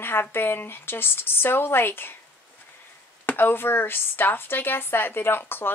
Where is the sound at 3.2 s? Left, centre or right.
Left.